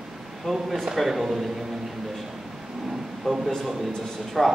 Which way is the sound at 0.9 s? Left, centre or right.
Centre.